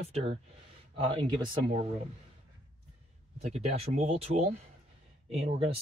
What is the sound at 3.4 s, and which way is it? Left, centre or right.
Speech, right.